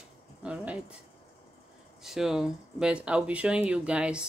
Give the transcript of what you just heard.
All right, so but I'll be showing you guys